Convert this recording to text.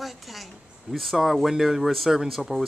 What time? We saw when they were serving supper, we